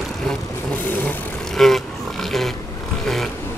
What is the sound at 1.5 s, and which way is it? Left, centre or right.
Vehicle, centre.